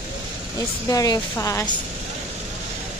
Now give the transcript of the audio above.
It's very fast.